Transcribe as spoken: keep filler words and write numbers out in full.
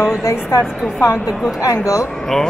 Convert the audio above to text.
They start to find the good angle. Oh.